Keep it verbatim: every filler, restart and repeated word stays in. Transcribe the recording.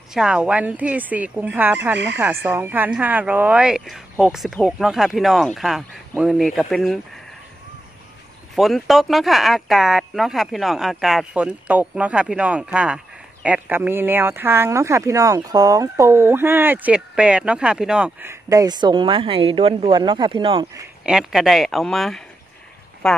เช้าวันที่สี่กุมภาพันธ์เนาะค่ะสองพันห้าร้อยหกสิบหกเนาะค่ะพี่น้องค่ะ มื้อนี้ก็เป็น ฝนตกเนาะค่ะอากาศเนาะค่ะพี่น้องอากาศฝนตกเนาะค่ะพี่น้องค่ะแอดก็มีแนวทางเนาะค่ะพี่น้องของปูห้าเจ็ดแปดเนาะค่ะพี่น้องได้ส่งมาให้ด่วนๆเนาะค่ะพี่น้องแอดก็ได้เอามา ฝาก